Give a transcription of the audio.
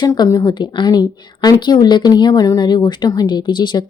कमी होते. आणि आणखी उल्लेखनीय बनवणारी गोष्ट म्हणजे तिची शक्ती.